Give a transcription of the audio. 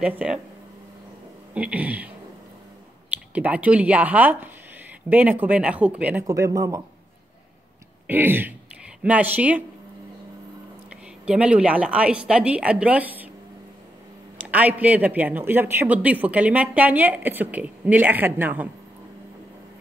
تبعتوا لي إياها بينك وبين أخوك، بينك وبين ماما، ماشي؟ تعملوا لي على I study أدرس، I play the piano. إذا بتحبوا تضيفوا كلمات تانية it's okay من اللي أخذناهم.